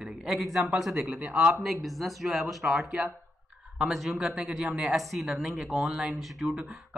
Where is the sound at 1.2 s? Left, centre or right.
Right.